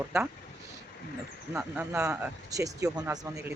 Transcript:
Да? На честь його названий.